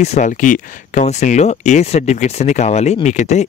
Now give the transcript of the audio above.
వాళ్ళకి కౌన్సిలింగ్లో ఏ సర్టిఫికేట్స్ అన్ని కావాలి మీకైతే.